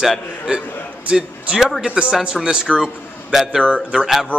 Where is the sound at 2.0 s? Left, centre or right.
Right.